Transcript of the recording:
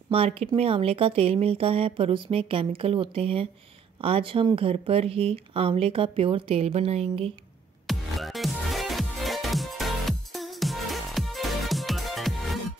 Market में आंवले का तेल मिलता है पर उसमें केमिकल होते हैं। आज हम घर पर ही आंवले का प्योर तेल बनाएंगे।